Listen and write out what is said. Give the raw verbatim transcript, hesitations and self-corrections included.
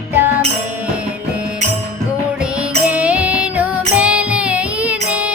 ಮೇಲೆ ಗುಡಿಗೇನು ಬೆಲೆ ಇದೆ?